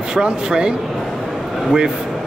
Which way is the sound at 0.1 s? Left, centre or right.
Right.